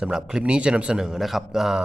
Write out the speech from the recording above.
สำหรับคลิปนี้จะนำเสนอนะครับ